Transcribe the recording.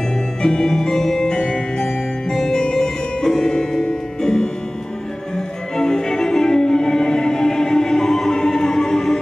(no speech)